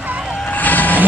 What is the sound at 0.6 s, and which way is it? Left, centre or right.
Vehicle, left.